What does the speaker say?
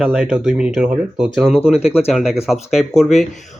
ইনশাআল্লাহ এটা 2 মিনিটের হবে। তো চ্যানেল নতুন হয়ে থাকলে চ্যানেলটাকে সাবস্ক্রাইব করবে।